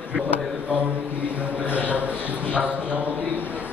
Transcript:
Community স্বাস্থ্য সামগ্রী।